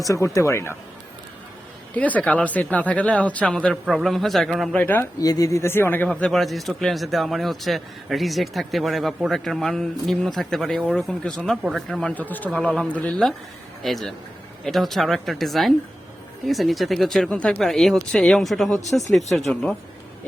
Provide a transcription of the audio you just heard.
করতে পারি না, ঠিক আছে? কালার সেট না থাকলে হচ্ছে আমাদের প্রবলেম হয়, যার কারণে আমরা এটা ইয়ে দিয়ে দিতেছি। অনেকে ভাবতে পারে যে স্টক ক্লিয়ারেন্স দেওয়া মানে হচ্ছে রিজেক্ট থাকতে পারে বা প্রোডাক্টের মান নিম্ন থাকতে পারে, ওরকম কিছু না। প্রোডাক্টের মান যথেষ্ট ভালো আলহামদুলিল্লাহ। এই যে এটা হচ্ছে আরো একটা ডিজাইন, ঠিক আছে? নিচে থেকে হচ্ছে এরকম থাকবে। আর এই হচ্ছে এই অংশটা হচ্ছে স্লিভসের জন্য।